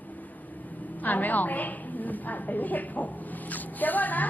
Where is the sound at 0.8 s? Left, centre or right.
Left.